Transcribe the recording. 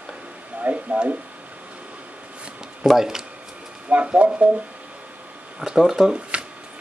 Vai, vai. Vai. Wartortle. Wartortle.